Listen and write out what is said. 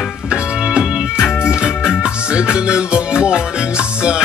Sitting in the morning sun.